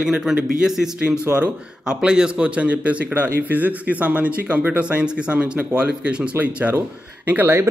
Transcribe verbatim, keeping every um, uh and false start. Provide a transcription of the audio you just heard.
కలిగినటువంటి BSc streams వారు apply చేసుకోవచ్చు అని చెప్పేసి ఇక్కడ ఈ ఫిజిక్స్కి సంబంధించి, కంప్యూటర్ సైన్స్కి సంబంధించిన క్వాలిఫికేషన్స్లో ఇచ్చారు. ఇంకా లైబ్రరీ.